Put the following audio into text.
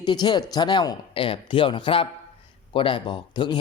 ติเชษฐ์ Channel แอบเที่ยวนะครับ ก็ได้บอกถึง